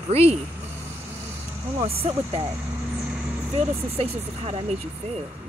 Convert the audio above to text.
Breathe. Hold on, sit with that. Feel the sensations of how that made you feel.